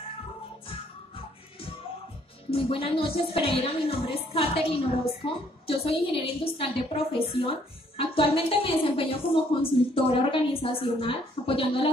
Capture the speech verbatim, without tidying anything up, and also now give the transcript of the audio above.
Muy buenas noches, Pereira. Mi nombre es Catherine Orozco. Yo soy ingeniera industrial de profesión. Actualmente me desempeño como consultora organizacional, apoyando a las